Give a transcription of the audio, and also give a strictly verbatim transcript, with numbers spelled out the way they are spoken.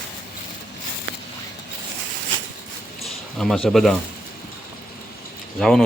આમાં છે બદામ. જવાનું.